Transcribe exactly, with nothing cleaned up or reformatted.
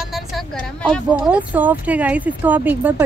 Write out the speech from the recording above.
अंदर सब गर्म है, बहुत और बहुत अच्छा। सॉफ्ट है गाइस। इसको आप एक बार।